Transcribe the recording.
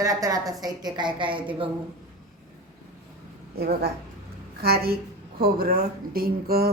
चला तर आता साहित्य काय काय आहे ते बघू. हे बघा, खारीक, खोबरं, डिंक.